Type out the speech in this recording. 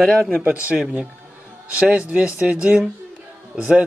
Зарядный подшипник 6201 Z.